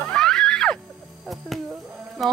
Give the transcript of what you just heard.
Non.